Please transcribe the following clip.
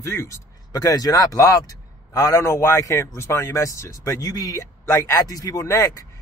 Confused because you're not blocked. I don't know why I can't respond to your messages, but you be like at these people's neck.